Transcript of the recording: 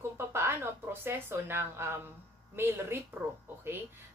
Kung papaano ang proseso ng male repro, okay?